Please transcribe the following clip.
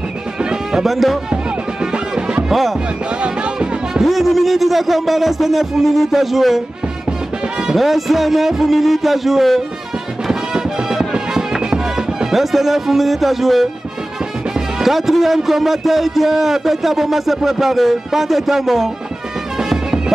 Abandon. Ah. Une minute de combat, reste 9 minutes à jouer. Reste 9 minutes à jouer. Reste 9 minutes à jouer. Quatrième combat, Tiger, Beta Boma s'est préparé. Pas de temps mort.